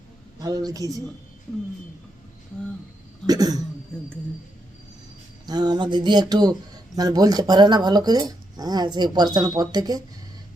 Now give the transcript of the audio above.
ভালো রেখেছে। হ্যাঁ, আমার দিদি একটু মানে বলতে পারে না ভালো করে, হ্যাঁ, সেই অপারেশনের পর থেকে।